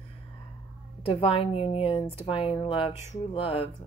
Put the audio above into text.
Divine unions, divine love, true love.